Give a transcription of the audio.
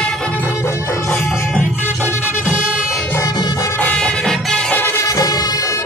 (no speech)